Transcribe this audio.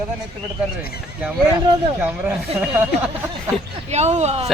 ನಿಂತು ಬಿಡ್ತಾರ್ರಿ camera camera. ಯಾವ?